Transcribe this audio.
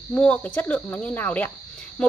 Mua cái chất lượng nó như nào đấy ạ.